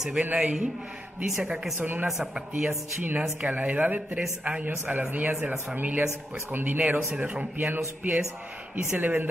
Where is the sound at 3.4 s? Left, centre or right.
Right.